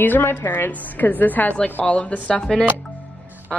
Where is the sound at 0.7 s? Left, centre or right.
Left.